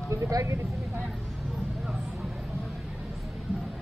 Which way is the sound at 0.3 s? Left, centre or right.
Right.